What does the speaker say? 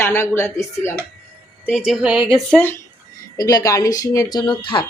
দানাগুলা দিছিলাম। তো এই যে হয়ে গেছে, এগুলা গার্নিশিংয়ের জন্য থাক।